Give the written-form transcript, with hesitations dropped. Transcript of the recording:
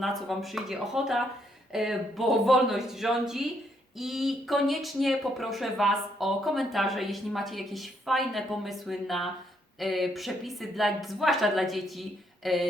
Na co Wam przyjdzie ochota, bo wolność rządzi. I koniecznie poproszę Was o komentarze, jeśli macie jakieś fajne pomysły na przepisy, zwłaszcza dla dzieci.